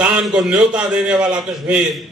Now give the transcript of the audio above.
को न्योता देने वाला कश्मीर।